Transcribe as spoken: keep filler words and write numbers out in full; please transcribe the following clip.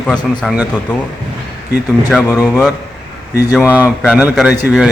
पासून सांगत होतो की तुमच्याबरोबर ही जेव्हा पॅनल करायची वेळ.